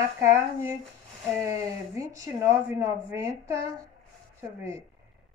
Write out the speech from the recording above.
A carne é R$ 29,90. Deixa eu ver.